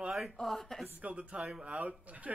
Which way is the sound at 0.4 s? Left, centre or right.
Centre.